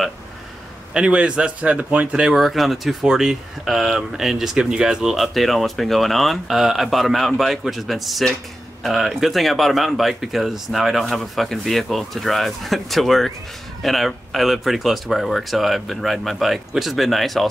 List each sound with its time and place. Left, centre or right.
0.9 s speech: centre